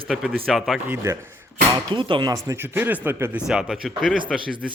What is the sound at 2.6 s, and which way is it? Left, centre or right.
Speech, right.